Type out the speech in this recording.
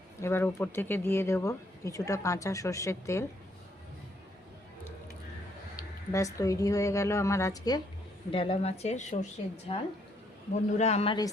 এবার ওপর থেকে দিয়ে দেব কিছুটা কাঁচা সর্ষের তেল। ব্যাস, তৈরি হয়ে গেল আমার আজকে ডেলা মাছের সর্ষের ঝাল। বন্ধুরা, আমার।